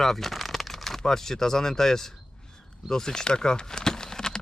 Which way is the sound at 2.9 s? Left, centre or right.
Centre.